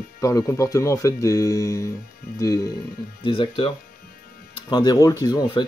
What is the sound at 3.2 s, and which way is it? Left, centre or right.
Speech, left.